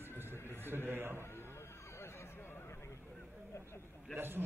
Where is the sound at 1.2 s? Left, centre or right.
Left.